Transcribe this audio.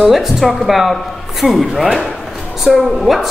So let's talk about food, right? So what